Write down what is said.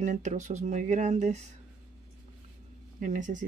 Tienen trozos muy grandes. Que necesito.